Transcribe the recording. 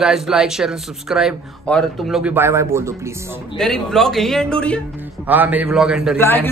Guys like share and subscribe, और तुम लोग भी बाय बाय बोल दो प्लीज। तेरी व्लॉग यहीं एंड हो रही है? हाँ मेरी व्लॉग एंड हो रही है।